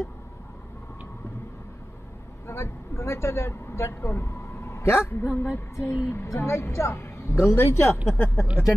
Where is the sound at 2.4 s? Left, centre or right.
Left.